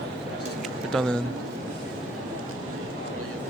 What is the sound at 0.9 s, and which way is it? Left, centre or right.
Speech, centre.